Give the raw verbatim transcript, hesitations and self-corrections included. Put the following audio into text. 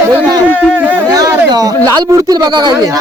लाल बुडतील बघा काय ते.